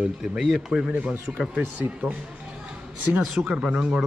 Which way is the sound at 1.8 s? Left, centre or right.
Right.